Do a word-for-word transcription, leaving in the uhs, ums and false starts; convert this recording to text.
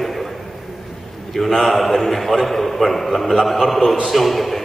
Y una de mis mejores, bueno, la, la mejor producción que tengo.